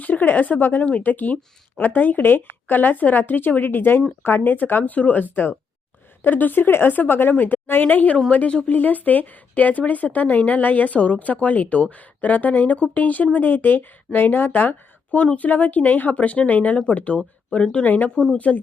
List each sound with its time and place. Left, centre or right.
0.0 s a woman's voice: left
8.7 s speech: left
17.8 s speech: left